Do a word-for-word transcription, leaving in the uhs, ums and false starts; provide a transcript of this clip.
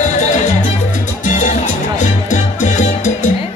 (no speech)